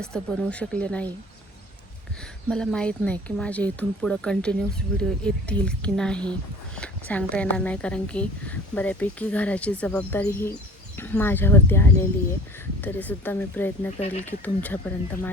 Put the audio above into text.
जास्त बनवू शकले नाही. मला माहीत नाही की माझे इथून पुढं कंटिन्यूस व्हिडिओ येतील की नाही, सांगता येणार नाही, कारण की बऱ्यापैकी घराची जबाबदारी ही माझ्यावरती आलेली आहे. तरीसुद्धा मी प्रयत्न करेल की तुमच्यापर्यंत.